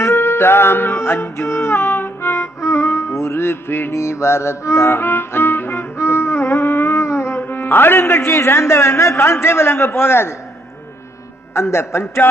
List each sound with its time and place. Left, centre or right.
0.0 s music: left
3.9 s music: left
11.5 s speech: left